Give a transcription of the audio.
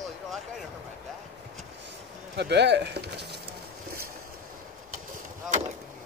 You know, I kind of hurt my back. I bet. I like.